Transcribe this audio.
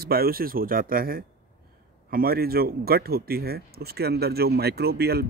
Biosys हो जाता है। हमारी जो गट होती है उसके अंदर जो माइक्रोबियल